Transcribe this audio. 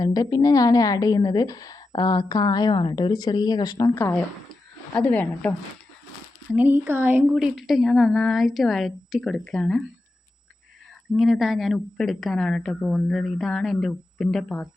പിന്നെ ഞാൻ ആഡ് ചെയ്യുന്നത് കായമാണ് കേട്ടോ. ഒരു ചെറിയ കഷ്ണം കായം അത് വേണം കേട്ടോ. അങ്ങനെ ഈ കായം കൂടി ഇട്ടിട്ട് ഞാൻ നന്നായിട്ട് വഴറ്റി കൊടുക്കുകയാണ്. അങ്ങനെ ഇതാ ഞാൻ ഉപ്പെടുക്കാനാണ് കേട്ടോ പോകുന്നത്. ഇതാണ് എന്റെ ഉപ്പിന്റെ പാത്രം.